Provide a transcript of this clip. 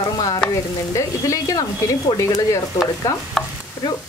മാറി വരുന്നുണ്ട്. ഇതിലേക്ക് നമുക്കിനി പൊടികൾ ചേർത്ത് കൊടുക്കാം. ഒരു